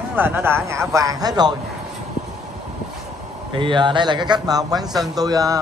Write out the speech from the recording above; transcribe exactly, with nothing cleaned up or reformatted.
Là nó đã ngã vàng hết rồi. Thì đây là cái cách mà ông bán sân tôi.